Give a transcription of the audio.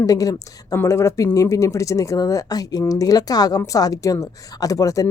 ഉണ്ടെങ്കിലും നമ്മളിവിടെ പിന്നെയും പിന്നെയും പിടിച്ച് നിൽക്കുന്നത് എന്തെങ്കിലുമൊക്കെ ആകാൻ സാധിക്കുമെന്ന്. അതുപോലെ തന്നെ.